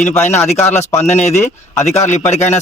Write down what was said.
దీనిపైన అధికారుల స్పందన ఏది? అధికారులు ఇప్పటికైనా.